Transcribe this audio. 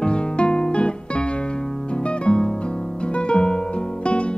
(no speech)